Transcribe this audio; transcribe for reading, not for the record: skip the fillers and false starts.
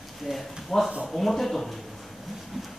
で、ワスト表とも言いますけどね。